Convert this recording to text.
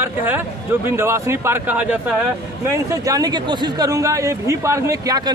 Park है जो Vindhyavasini park कहा जाता है। मैं इनसे जानने की कोशिश करूंगा ये भी पार्क में क्या।